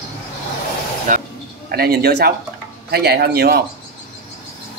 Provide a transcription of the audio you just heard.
Đó. Anh em nhìn vô sóng thấy dày hơn nhiều không?